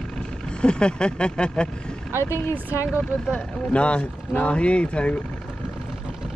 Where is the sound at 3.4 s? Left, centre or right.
Left.